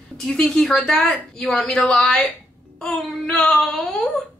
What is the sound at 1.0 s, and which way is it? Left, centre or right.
Speech, left.